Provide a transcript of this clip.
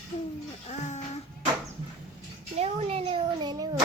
No, no, no, no, no.